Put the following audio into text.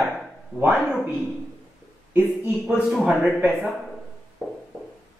1 rupee is equals to 100 paisa.